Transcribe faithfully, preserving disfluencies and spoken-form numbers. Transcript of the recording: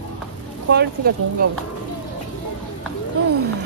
Quality가 좋은가 보다.